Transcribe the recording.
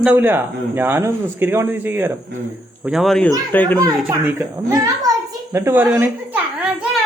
ഉണ്ടാവൂല. ഞാനും നിസ്കരിക്കാൻ വേണ്ടി ചെയ്യാരം. അപ്പൊ ഞാൻ പറയും ഇരുട്ടായിക്കണം വെച്ചിട്ട് നീക്ക എന്നിട്ട് പറയുവാനെ.